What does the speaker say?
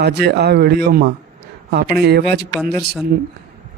આજે આ વિડીયોમાં આપણે એવા જ 15.